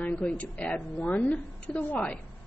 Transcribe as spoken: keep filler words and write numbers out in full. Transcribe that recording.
I'm going to add one to the y.